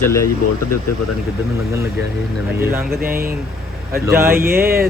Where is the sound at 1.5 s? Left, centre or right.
Centre.